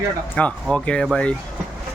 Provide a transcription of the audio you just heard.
ആ, okay, by.